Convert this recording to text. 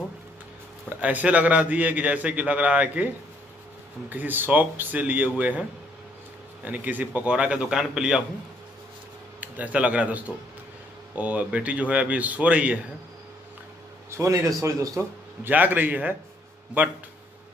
और ऐसे लग रहा दिए कि जैसे कि लग रहा है कि हम किसी शॉप से लिए हुए हैं, यानी किसी पकौड़ा के दुकान पे लिया हूँ, तो ऐसा लग रहा है दोस्तों। और बेटी जो है अभी सो रही है, सो नहीं रही, सॉरी दोस्तों, जाग रही है, बट।